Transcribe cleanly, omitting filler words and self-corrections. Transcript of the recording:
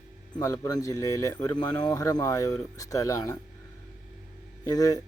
മലപ്പുറം ജില്ലയിലെ ഒരു മനോഹരമായ ഒരു സ്ഥലമാണ് ഇത്.